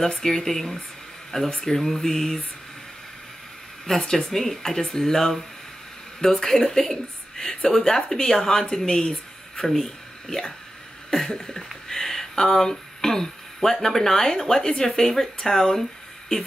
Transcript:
Love scary things. I love scary movies. That's just me. I just love those kind of things. So it would have to be a haunted maze for me. Yeah. What number 9? What is your favorite town?